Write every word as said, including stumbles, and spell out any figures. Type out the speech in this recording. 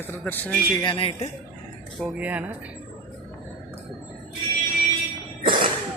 ക്ഷേത്ര ദർശനം ചെയ്യാനായിട്ട് പോവുകയാണ്.